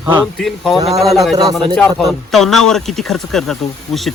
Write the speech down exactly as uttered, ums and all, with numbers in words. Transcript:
दोन तीन फवारण्या करायला लागायच्या आम्हाला, चार फवारण्या. तवनावर किती खर्च करता तो ऊस?